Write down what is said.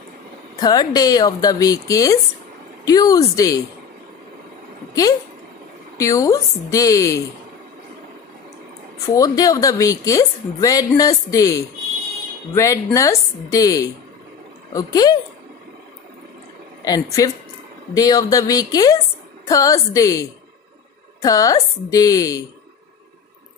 Third day of the week is Tuesday. Okay, Tuesday. Fourth day of the week is Wednesday. Wednesday. Okay. And fifth day of the week is Thursday. Thursday.